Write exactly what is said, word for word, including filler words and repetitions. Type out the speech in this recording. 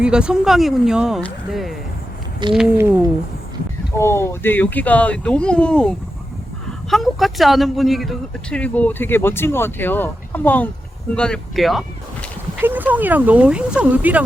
여기가 섬강이군요. 네. 오. 어, 네, 여기가 너무 한국 같지 않은 분위기도 틀리고 되게 멋진 것 같아요. 한번 공간을 볼게요. 횡성이랑 너무 횡성읍이랑.